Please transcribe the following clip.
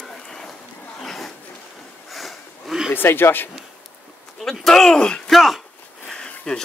What do you say, Josh? Go!